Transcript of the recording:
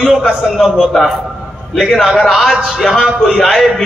का संगम होता है। लेकिन अगर आज यहाँ कोई आए।